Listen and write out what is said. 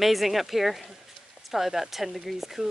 Amazing up here. It's probably about 10 degrees cooler.